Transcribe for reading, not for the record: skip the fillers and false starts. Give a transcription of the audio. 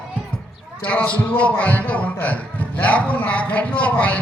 చాలా సులభోపాయంగా ఉంటుంది, లేకున్నా కఠినోపాయం.